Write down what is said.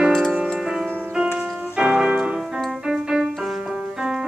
(no speech)